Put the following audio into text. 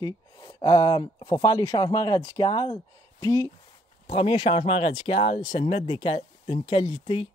Il faut faire les changements radicaux. Puis, premier changement radical, c'est de mettre une qualité.